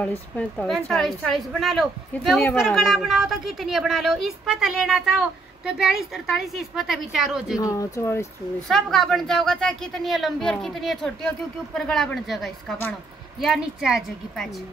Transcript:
45, 45, 46 बना लो। ऊपर गला बनाओ तो कितनी बना लो, इस पर तो लेना चाहो तो 42 43 इस पर भी तैयार हो जाएगी। हाँ, 44 44 सबका बन जाओगा, चाहे कितनी लंबी और कितनी छोटी हो, क्योंकि ऊपर गला बन जाएगा इसका बनो या नीचे आ जाएगी पैच।